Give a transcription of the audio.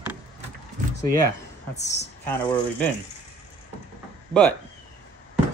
So yeah, that's kind of where we've been. But